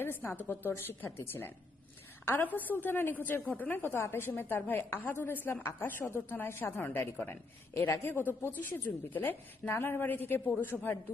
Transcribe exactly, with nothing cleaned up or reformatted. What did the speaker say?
স্নাতকোত্তর শিক্ষার্থী ছিলেন। আরাফাত সুলতানা নিখোঁজের ঘটনায় গত আঠাশে মে তার ভাই আহাদুল ইসলাম আকাশ সদর থানায় সাধারণ ডায়েরি করেন। এর আগে গত পঁচিশে জুন বিকেলে নানার বাড়ি থেকে পৌরসভার।